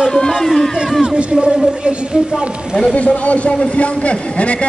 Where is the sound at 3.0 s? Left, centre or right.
Left.